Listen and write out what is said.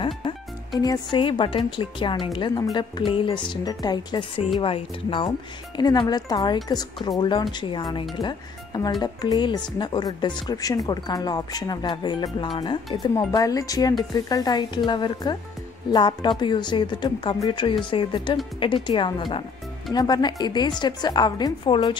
ഇനി ആ save button click ചെയ്യുകയാണെങ്കിൽ നമ്മുടെ പ്ലേലിസ്റ്റിന്റെ ടൈറ്റിൽ സേവ് ആയിട്ടുണ്ടാവും. ഇനി നമ്മൾ താഴേക്ക് സ്ക്രോൾ ഡൗൺ ചെയ്യുകയാണെങ്കിൽ നമ്മളുടെ പ്ലേലിസ്റ്റിന് ഒരു ഡിസ്ക്രിപ്ഷൻ കൊടുക്കാനുള്ള ഓപ്ഷൻ അവിടെ അവൈലബിൾ ആണ്. ഇത് മൊബൈലിൽ ചെയ്യാൻ ഡിഫിക്കൽട്ടായിട്ടുള്ളവർക്ക് ലാപ്ടോപ്പ് യൂസ് ചെയ്തിട്ടും കമ്പ്യൂട്ടർ യൂസ് ചെയ്തിട്ടും എഡിറ്റ് ചെയ്യാവുന്നതാണ്. ഞാൻ പറഞ്ഞ ഇതേ സ്റ്റെപ്സ് അവിടെയും ഫോളോ.